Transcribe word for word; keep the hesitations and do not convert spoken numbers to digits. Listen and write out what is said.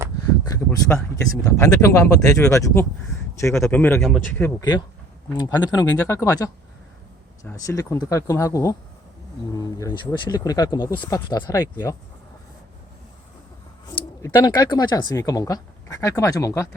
그렇게 볼 수가 있겠습니다. 반대편과 한번 대조해 가지고 저희가 더 면밀하게 한번 체크해 볼게요. 음, 반대편은 굉장히 깔끔하죠. 자, 실리콘도 깔끔하고 음, 이런 식으로 실리콘이 깔끔하고 스팟도 다 살아 있고요. 일단은 깔끔하지 않습니까? 뭔가? 다 깔끔하죠, 뭔가?